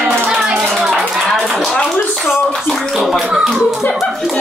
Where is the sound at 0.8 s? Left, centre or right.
Centre.